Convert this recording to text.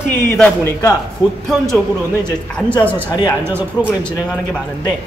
다 보니까 보편적으로는 이제 앉아서 자리에 앉아서 프로그램 진행하는 게 많은데.